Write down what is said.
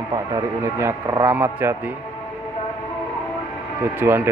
Tampak dari unitnya Kramat Jati tujuan.